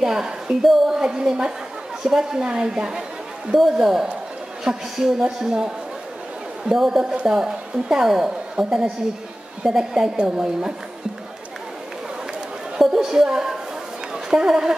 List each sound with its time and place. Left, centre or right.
0.0 s a woman's voice: centre
12.7 s a woman's voice: centre